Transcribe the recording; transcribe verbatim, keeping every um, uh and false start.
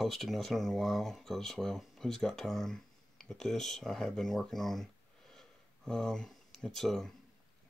Posted nothing in a while because, well, who's got time? But this I have been working on. Um, it's a